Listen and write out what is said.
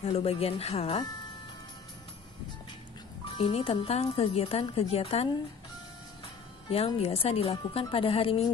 Lalu bagian H, ini tentang kegiatan-kegiatan yang biasa dilakukan pada hari Minggu.